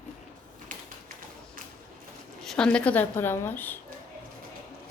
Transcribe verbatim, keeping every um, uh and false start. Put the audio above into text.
Şu an ne kadar param var?